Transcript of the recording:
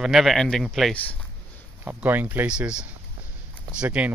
A never-ending place of going places. It's again